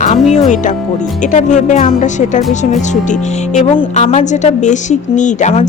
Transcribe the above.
আমিও এটা করি, এটা ভেবে আমরা সেটার পেছনে ছুটি। এবং আমার যেটা বেসিক নিড, আমার।